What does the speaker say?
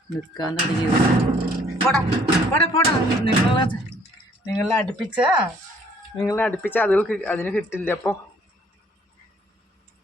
നിൽക്കാൻ തുടങ്ങിയത്. പോടാ പോടാ പോടാ. നിങ്ങളെ അടുപ്പിച്ച അതുകൾക്ക് അതിന് കിട്ടില്ല. അപ്പോൾ.